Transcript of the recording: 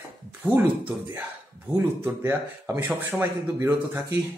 ভুল উত্তর দেয়া, ভুল উত্তর দেয়া। আমি সবসময় কিন্তু বিরত থাকি।